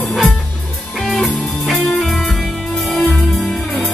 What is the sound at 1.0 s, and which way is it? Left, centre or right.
Music, centre.